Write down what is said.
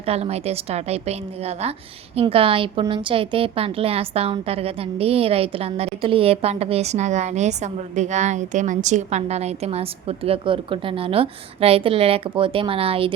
కాలం అయితే స్టార్ట్ అయిపోయింది కదా. ఇంకా ఇప్పటి నుంచి అయితే పంటలు వేస్తూ ఉంటారు కదండి రైతులందరూ. రైతులు ఏ పంట వేసినా కానీ సమృద్ధిగా అయితే మంచిగా పండాలైతే మనస్ఫూర్తిగా కోరుకుంటున్నాను. రైతులు లేకపోతే మన ఐదు.